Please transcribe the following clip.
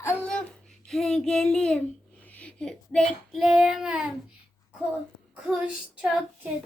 Alıp geleyim. Bekleyemem. Kuş çok kötü.